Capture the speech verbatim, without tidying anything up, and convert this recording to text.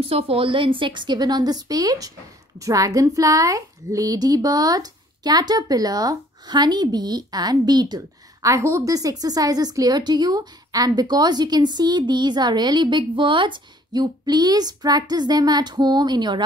Of all the insects given on this page? Dragonfly, ladybird, caterpillar, honeybee and beetle. I hope this exercise is clear to you, and because you can see these are really big words, you please practice them at home in your